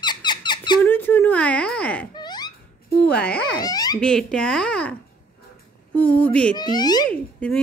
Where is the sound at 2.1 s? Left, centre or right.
Centre.